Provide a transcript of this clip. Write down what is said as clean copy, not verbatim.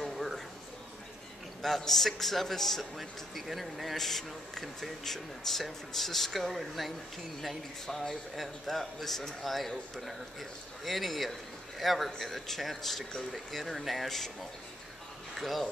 Were about six of us that went to the International Convention in San Francisco in 1995, and that was an eye-opener. If any of you ever get a chance to go to International, go.